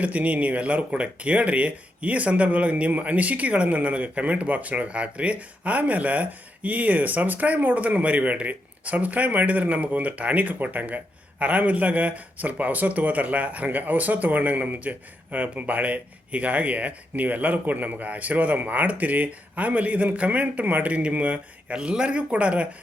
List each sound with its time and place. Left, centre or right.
0.0 s speech: right